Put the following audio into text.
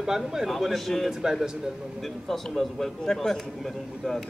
Pa nou mwen, nou konnen toujou gen ti bagay pèsonèl nou. De tout fason baz, ou pral gen yon fason nou pou met yon bout atè.